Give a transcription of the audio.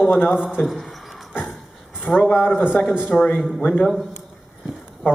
Enough to throw out of a second-story window. A